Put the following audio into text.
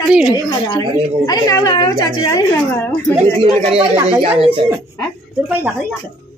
अरे मैं आ रहा हूँ चाचा, जा रही मैं आ रहा हूँ। तेरे को लग रही है।